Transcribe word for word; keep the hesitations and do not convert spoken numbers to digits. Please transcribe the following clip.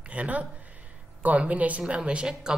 है ना। कॉम्बिनेशन में हमेशा कम।